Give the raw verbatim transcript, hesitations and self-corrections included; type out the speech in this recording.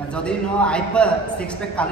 Jodi no aipa six pack.